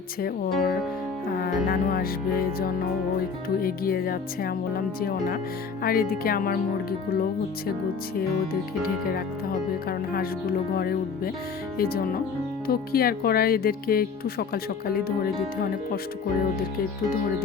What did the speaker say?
ওর নানু আসবে, এজন্য ও একটু এগিয়ে যাচ্ছে। আমি বললাম যেও না। আর এদিকে আমার মুরগিগুলো হচ্ছে গুছিয়ে ওদেরকে ঢেকে রাখতে হবে, কারণ হাঁসগুলো ঘরে উঠবে এজন্য। তো কি আর করা, এদেরকে একটু সকাল সকালই ধরে দিতে, অনেক কষ্ট করে ওদেরকে একটু ধরে।